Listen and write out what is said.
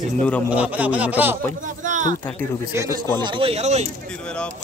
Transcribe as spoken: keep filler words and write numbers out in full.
ఇన్నూర మూవత్తు, ఇన్నూట ముప్పై, two thirty rupees rate quality.